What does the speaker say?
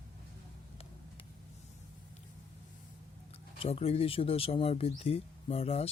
চক্রবৃদ্ধি সুদের সময় বৃদ্ধি বা হ্রাস।